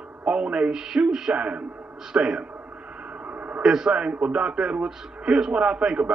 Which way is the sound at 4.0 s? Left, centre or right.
Right.